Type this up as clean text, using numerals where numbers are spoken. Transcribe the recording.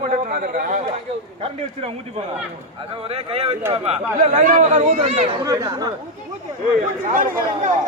கரண்டி வச்சிருவாங்க, ஊத்தி போங்க. அதான் ஒரே கையா வச்சுருவாப்பா. இல்ல, லைனா உட்காந்து ஊத்துறேன்.